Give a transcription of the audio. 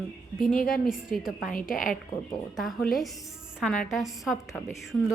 Vinegar মিশ্রিত পানিটা add করব, তাহলে ছানাটা সফট হবে, সুন্দর।